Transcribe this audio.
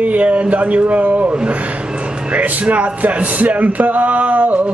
The end on your own. It's not that simple.